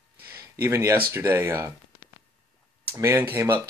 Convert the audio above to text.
Even yesterday, a man came up